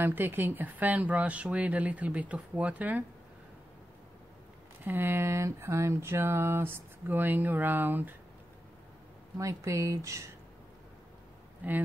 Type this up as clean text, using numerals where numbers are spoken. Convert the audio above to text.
I'm taking a fan brush with a little bit of water and I'm just going around my page and